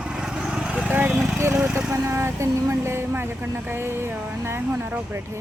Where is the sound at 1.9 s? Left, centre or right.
Right.